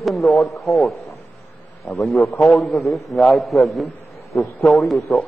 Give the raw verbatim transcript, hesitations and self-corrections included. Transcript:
And Lord called some. And when you're called into this, may I tell you, the story is so